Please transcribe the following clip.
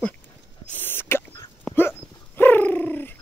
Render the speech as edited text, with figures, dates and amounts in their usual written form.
Ska.